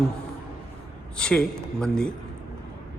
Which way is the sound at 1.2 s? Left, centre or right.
Centre.